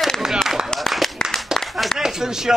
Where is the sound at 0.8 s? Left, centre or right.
Centre.